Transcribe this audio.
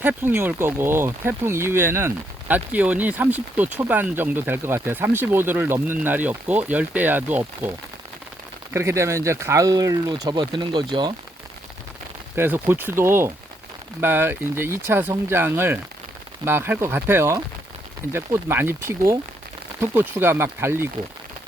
태풍이 올 거고, 태풍 이후에는 낮 기온이 30도 초반 정도 될 것 같아요. 35도를 넘는 날이 없고 열대야도 없고, 그렇게 되면 이제 가을로 접어드는 거죠. 그래서 고추도 막 이제 2차 성장을 막 할 것 같아요. 이제 꽃 많이 피고 풋고추가 막 달리고.